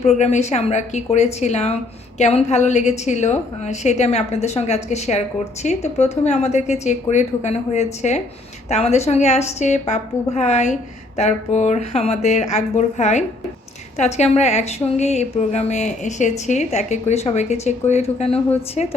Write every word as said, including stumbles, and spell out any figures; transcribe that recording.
প্রোগ্রামে এসে আমরা কি করেছিলাম, কেমন ভালো লেগেছিল, সেটা আমি আপনাদের সঙ্গে আজকে শেয়ার করছি। তো প্রথমে আমাদেরকে চেক করে ঢোকানো হয়েছে। তা আমাদের সঙ্গে আসছে পাপ্পু ভাই, তারপর আমাদের আকবর ভাই। তো আজকে আমরা একসঙ্গে এই প্রোগ্রামে এসেছি। তো এক এক করে সবাইকে চেক করে ঢোকানো হচ্ছে। তো।